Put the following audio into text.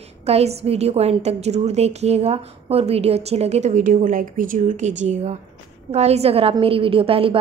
Guys, video को and तक ज़रूर देखिएगा और वीडियो अच्छी लगे तो वीडियो को लाइक भी ज़रूर कीजिएगा। गाइस, अगर आप मेरी वीडियो पहली बार।